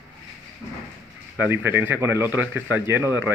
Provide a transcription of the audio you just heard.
La diferencia con el otro es que está lleno de